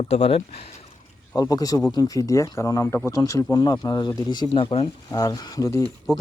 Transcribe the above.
করতে পারেন অল্প কিছু বুকিং ফি দিয়ে, কারণ আমটা পচনশীল পণ্য। আপনারা যদি রিসিভ না করেন আর যদি বুকিং।